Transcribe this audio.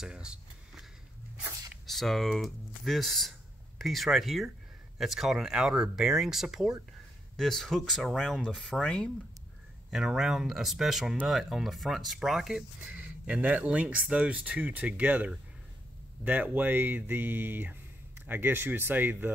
So this piece right here, that's called an outer bearing support. This hooks around the frame and around a special nut on the front sprocket, and that links those two together. That way the, I guess you would say